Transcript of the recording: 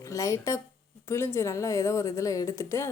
லைட்டாக பிழிஞ்சு நல்லா ஏதோ ஒரு இதில் எடுத்துட்டு.